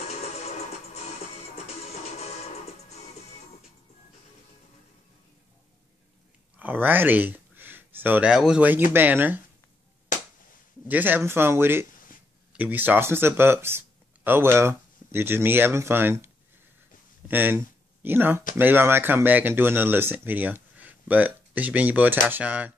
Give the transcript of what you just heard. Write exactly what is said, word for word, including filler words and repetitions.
Alrighty. So that was Wake Your Banner. Just having fun with it. If you saw some slip-ups, oh well. It's just me having fun. And, you know, maybe I might come back and do another lip sync video. But this has been your boy Tyshawn.